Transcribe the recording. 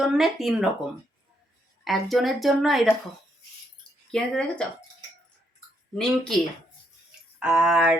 জন্যে তিন রকম। একজনের জন্য এই দেখো কি এনেছে দেখেছ, নিমকি। আর।